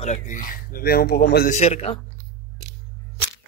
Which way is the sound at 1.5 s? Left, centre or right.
Left.